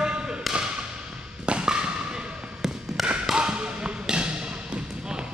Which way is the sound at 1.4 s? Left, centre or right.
Right.